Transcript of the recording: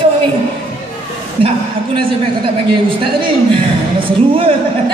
Nah, aku nasib baik kau tak panggil ustaz tadi. Seru ke.